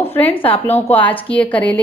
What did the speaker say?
friends, आप लोगों को आज की ये करेले